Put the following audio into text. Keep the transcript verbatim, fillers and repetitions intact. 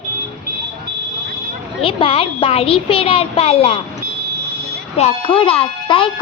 এবার বাড়ি ফেরার পালা। দেখো রাস্তায়।